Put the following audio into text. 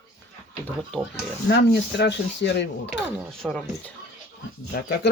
Підготовлюємо. Нам не страшен серый волк. Та, ну, а що робити? Да, как.